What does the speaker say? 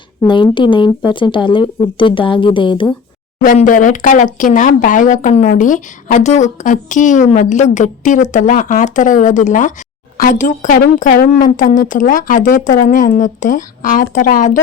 99% ಅಲ್ಲೇ ಹುರಿದಿದ್ದಾಗಿದೆ ಇದು. ಒಂದೆರಡು ಕಾಳು ಅಕ್ಕಿನ ಬಾಯಿಗೆ ಹಾಕೊಂಡು ನೋಡಿ, ಅದು ಅಕ್ಕಿ ಮೊದಲು ಗಟ್ಟಿ ಇರುತ್ತಲ್ಲ, ಆ ಥರ ಇರೋದಿಲ್ಲ. ಅದು ಕರುಮ್ ಕರುಮ್ ಅಂತ ಅನ್ನುತ್ತಲ್ಲ, ಅದೇ ಥರನೇ ಅನ್ನುತ್ತೆ. ಆ ಥರ ಆದರೆ.